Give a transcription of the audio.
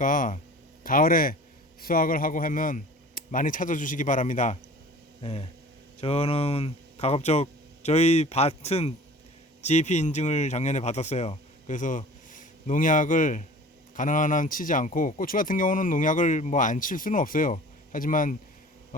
가을에 수확을 하고 하면 많이 찾아주시기 바랍니다. 예, 저는 가급적 저희 밭은 GAP 인증을 작년에 받았어요. 그래서 농약을 가능한 한 치지 않고, 고추 같은 경우는 농약을 뭐 안 칠 수는 없어요. 하지만